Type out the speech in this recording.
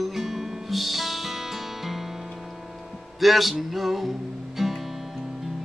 There's no.